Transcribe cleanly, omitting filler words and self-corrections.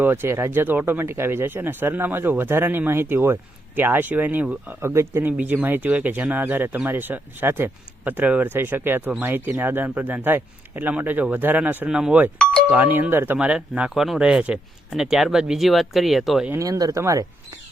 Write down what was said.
છે, રાજ્ય તો ઓટોમેટિક આવી જશે. અને સરનામા જો વધારાની માહિતી હોય કે આ સિવાયની અગત્યની બીજી માહિતી હોય કે જેના આધારે તમારી સાથે પત્રવ્યવહાર થઈ શકે અથવા માહિતીને આદાન પ્રદાન થાય, એટલા માટે જો વધારાના સરનામું હોય તો આની અંદર તમારે નાખવાનું રહે છે. અને ત્યારબાદ બીજી વાત કરીએ તો એની અંદર તમારે